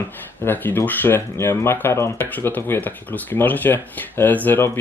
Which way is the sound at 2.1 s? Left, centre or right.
Left.